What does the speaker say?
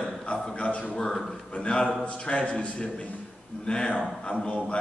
I forgot your word. But now that this tragedy's hit me, now I'm going back.